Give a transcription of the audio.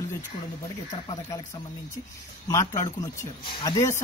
తెచ్చుకోవడంతో పాటు ఇతర పథకాలకు సంబంధించి మాట్లాడుకుని వచ్చారు. అదే.